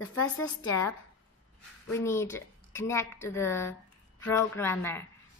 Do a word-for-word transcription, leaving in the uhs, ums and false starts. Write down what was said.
The first step, we need connect the programmer.